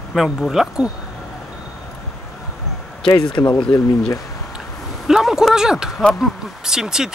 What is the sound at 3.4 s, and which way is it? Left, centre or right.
Speech, left.